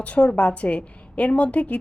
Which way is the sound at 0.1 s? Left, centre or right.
Left.